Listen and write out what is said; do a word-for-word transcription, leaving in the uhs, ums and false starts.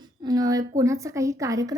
कोणाचा काही कार्यक्रम.